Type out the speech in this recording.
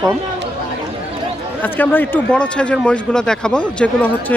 কম। আজকে আমরা একটু বড় সাইজের মহিষগুলো দেখাবো, যেগুলো হচ্ছে।